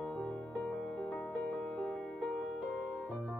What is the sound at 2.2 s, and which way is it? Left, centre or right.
Music, left.